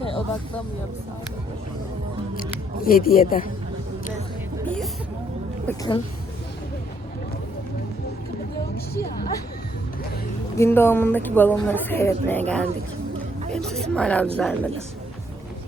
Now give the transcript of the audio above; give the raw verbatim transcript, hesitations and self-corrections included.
Odaklamıyor bir saniye. yedi yedi. Biz bakın gün doğumundaki balonları seyretmeye geldik. Benim sesim hala düzelmedi.